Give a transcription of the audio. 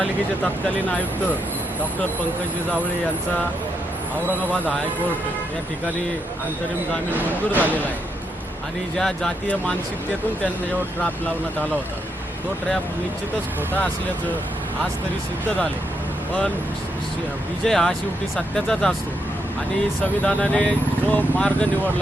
पालिकेचे तत्कालीन आयुक्त डॉक्टर पंकज जावळे यांचा औरंगाबाद हायकोर्ट या ठिकाणी अंतरिम जामीन मंजूर झालेला आहे आणि ज्या जातीय मानसिकतेतून त्यांच्यावर ट्रॅप लावण्यात आला होता, तो ट्रॅप निश्चितच खोटा असल्याचं आज तरी सिद्ध झाले. पण विजय हा शेवटी सत्याचाच असतो आणि संविधानाने जो मार्ग निवडला.